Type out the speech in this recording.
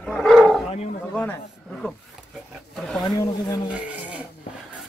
पानी होना है, रुको, पानी होना से।